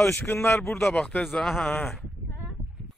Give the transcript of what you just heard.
Işkınlar burada bak teyze. Aha.